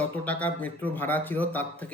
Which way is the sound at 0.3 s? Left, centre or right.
Centre.